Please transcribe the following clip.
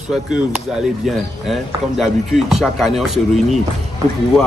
J'espère que vous allez bien, hein. Comme d'habitude, chaque année, on se réunit pour pouvoir.